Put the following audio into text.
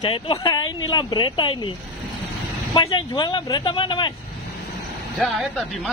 Jahit. Wah, ini Lambretta ini. Mas yang jual Lambretta mana, Mas? Jahit tadi, Mas.